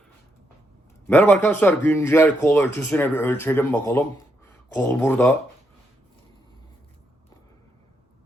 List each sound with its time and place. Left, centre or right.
1.0 s speech: centre